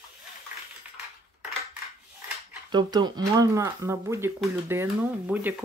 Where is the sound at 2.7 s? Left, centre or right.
Centre.